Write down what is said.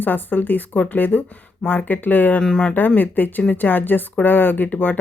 అస్సలు తీసుకోవట్లేదు మార్కెట్లో అనమాట. మీరు తెచ్చిన ఛార్జెస్ కూడా గిట్టుబాటు.